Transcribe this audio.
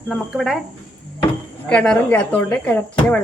നമുക്കിവിടെ കിണറില്ലാത്തതുകൊണ്ട് കിണറ്റിലെ.